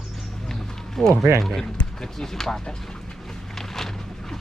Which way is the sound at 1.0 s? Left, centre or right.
Centre.